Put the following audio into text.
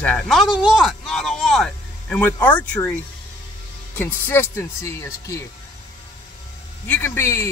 At. Not a lot, not a lot. And with archery, consistency is key. You can be